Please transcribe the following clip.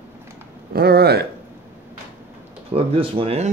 All right, plug this one in.